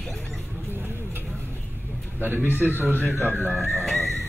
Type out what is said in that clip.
ད་རེས་དམིགས་བསལ་ཚོགས་ཆེན་སྐབས་ལ།